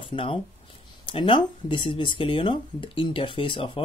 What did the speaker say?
Now. And now this is basically, you know, the interface of